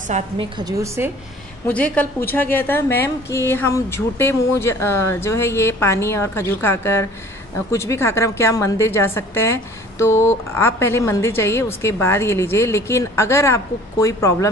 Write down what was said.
साथ में खजूर से। मुझे कल पूछा गया था मैम कि हम झूठे मुंह जो है ये पानी और खजूर खाकर कुछ भी खाकर हम क्या मंदिर जा सकते हैं? तो आप पहले मंदिर जाइए, उसके बाद ये लीजिए। लेकिन अगर आपको कोई प्रॉब्लम